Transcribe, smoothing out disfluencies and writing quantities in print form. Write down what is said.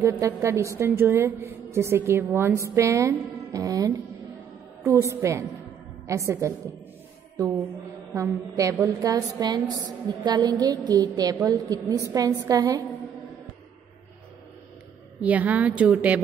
तक का डिस्टेंस जो है, जैसे कि 1 span and 2 span ऐसे करके। तो हम टेबल का स्पैन्स निकालेंगे कि टेबल कितनी स्पैन्स का है। यहाँ जो टेबल।